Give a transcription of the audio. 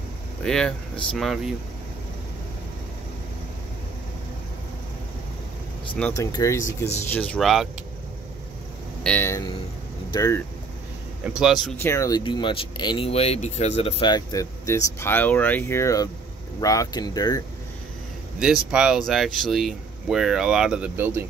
But yeah, this is my view. It's nothing crazy because it's just rock and dirt. And plus, we can't really do much anyway because of the fact that this pile right here of rock and dirt, this pile is actually where a lot of the building